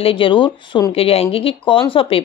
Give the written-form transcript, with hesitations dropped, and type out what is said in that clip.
ज़रूर सुन के जाएंगे कि कौन सा पेपर।